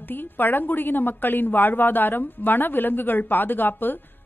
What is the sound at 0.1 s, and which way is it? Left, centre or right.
A woman's voice, left.